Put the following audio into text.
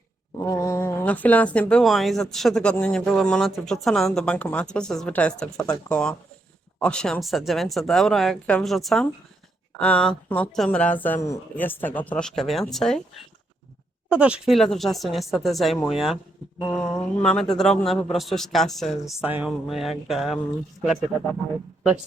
No chwilę nas nie było i za 3 tygodnie nie były monety wrzucane do bankomatu. Zazwyczaj jest to kwota około 800-900 euro, jak ja wrzucam. A no tym razem jest tego troszkę więcej. To też chwilę to czasu niestety zajmuje. Mamy te drobne po prostu z kasy, zostają jak w sklepie, wiadomo, jest dość.